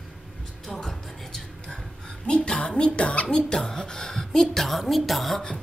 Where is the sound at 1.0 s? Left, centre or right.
Centre.